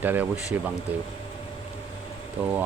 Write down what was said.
এটারে অবশ্যই ভাঙতে হবে। তো।